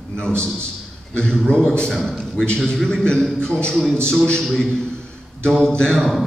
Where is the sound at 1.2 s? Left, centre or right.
Centre.